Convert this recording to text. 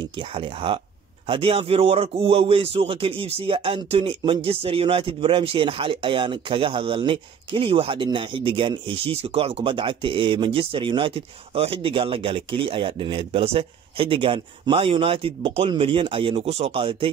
Habeenkii xalay ahaa. Haddii aan fiiro wararka u waaweyn suuqa kala iibsiga, Antony Manchester United, barnaamijkeena xali ayaan kaga hadalnay. Keliya waxaa dhinaa xidigan heshiiska kooxda kubadda cagta ee Manchester United oo xidigan la galay keliya ayaa dhineed, balse xidigan Man United 100 milyan ayaynu kusoo qaadatay.